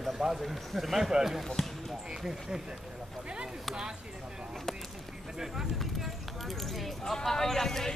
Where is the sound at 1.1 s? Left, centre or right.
Centre.